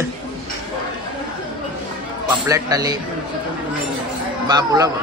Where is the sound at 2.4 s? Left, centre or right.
Centre.